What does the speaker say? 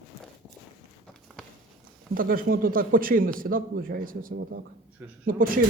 Ну, так аж воно так по чинності, да, виходить, це отак. Що? Ну, по чинності.